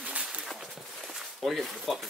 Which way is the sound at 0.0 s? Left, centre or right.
Right.